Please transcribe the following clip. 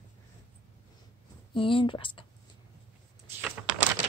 And Roscoe.